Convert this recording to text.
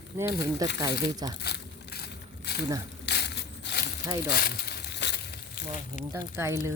แนมเห็นแต่ไกลเลยจ้ะ ดูนะ ไข่ดอก มองเห็นตั้งไกลเล